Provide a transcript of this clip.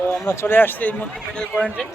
তো আমরা চলে আসছি এই মুহূর্তে মিডল পয়েন্টে।